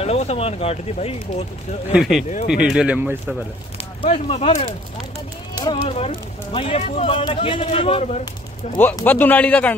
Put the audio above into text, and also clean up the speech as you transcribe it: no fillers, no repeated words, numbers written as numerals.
वो सामान काट दी भाई बहुत। वीडियो ले इससे पहले। बस मैं भर। अरे और भर। भाई ये पूर्व बाल रखी है। वो बदुनाली का।